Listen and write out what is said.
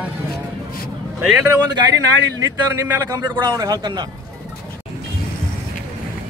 ಎಲ್ರ ಒಂದು ಗಾಡಿ ನಾಳೆ ಇಲ್ಲಿ ನಿಂತಾರ ನಿಮ್ಮ ಮೇಲೆ ಕಂಪ್ಲೀಟ್ ಕೊಡ ನೋಡಿ ಹೇಳ್ತಾನ.